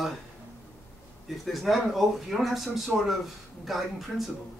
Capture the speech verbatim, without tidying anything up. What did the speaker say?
If there's not an, if you don't have some sort of guiding principle.